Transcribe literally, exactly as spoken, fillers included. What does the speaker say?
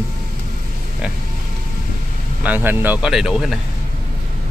À, màn hình đồ có đầy đủ hết nè.